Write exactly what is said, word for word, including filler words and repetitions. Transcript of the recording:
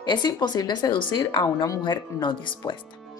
Es imposible seducir a una mujer no dispuesta.